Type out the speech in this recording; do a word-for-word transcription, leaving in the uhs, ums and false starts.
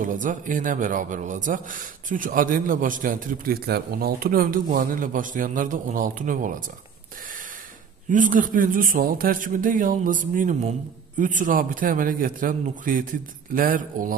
Olacaq? N-ə bərabər olacaq. Çünki adeninlə başlayan tripletlər on altı növdür, guaninlə başlayanlar da on altı növ olacaq. yüz qırx birinci sual. Tərkibində yalnız minimum üç rabitə əmələ gətirən nukleotidlər olan